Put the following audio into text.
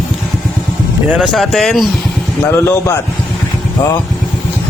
Dinala sa atin, nalolobat. Oh.